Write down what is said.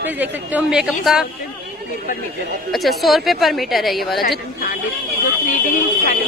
देख सकते हो मेकअप का। अच्छा, 100 रुपये पर मीटर है ये वाला जो 3D।